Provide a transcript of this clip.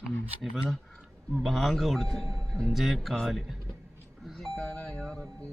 ഇപ്പൊ ബാങ്ക് കൊടുത്ത് 5:15.